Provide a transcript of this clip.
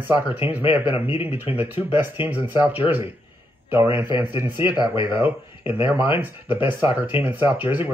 Soccer teams may have been a meeting between the two best teams in South Jersey. Delran fans didn't see it that way, though. In their minds, the best soccer team in South Jersey was